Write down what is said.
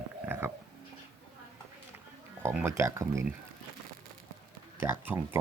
นะครับ ของมาจากเขมร จากช่องจ